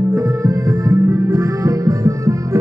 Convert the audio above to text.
(no speech)